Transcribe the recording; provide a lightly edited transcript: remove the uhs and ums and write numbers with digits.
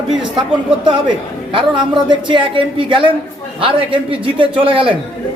স্থাপন করতে হবে। কারণ আমরা দেখছি এক এমপি গেলেন আর এক এমপি জিতে চলে গেলেন।